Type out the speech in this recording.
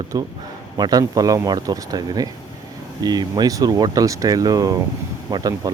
ಇವತ್ತು ಮಟನ್ ಪಲಾವ್ ಮಾಡಿ ತೋರಿಸ್ತಾ ಇದ್ದೀನಿ. ಈ Mysuru hotel style mutton pulao.